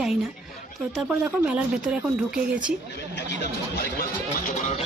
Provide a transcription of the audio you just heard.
না। তো তারপর দেখো মেলার ভেতরে এখন ঢুকে গেছি।